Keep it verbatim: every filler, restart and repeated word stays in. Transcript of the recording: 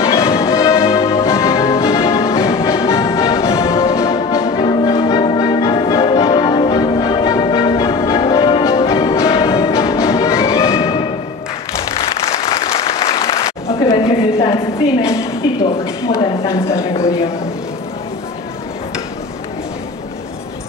A következő tánc címe Titok, modern tánc kategória.